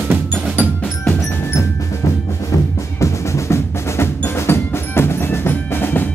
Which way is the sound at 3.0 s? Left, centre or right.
Left.